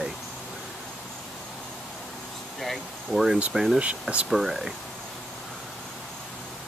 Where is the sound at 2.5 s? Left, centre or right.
Centre.